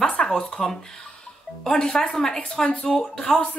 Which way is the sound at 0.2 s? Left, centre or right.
Left.